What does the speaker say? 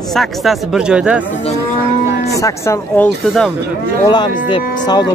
Sakkiztasi bir joyda 86 dan olamiz deb savdo.